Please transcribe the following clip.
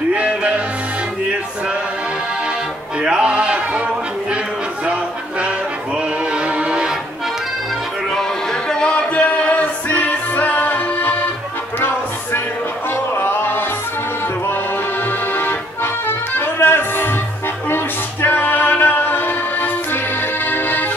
Dvě vesnice, já chodil za tebou. Rok, dva měsíce, prosil o lásku tvou. Dnes už tě nechci.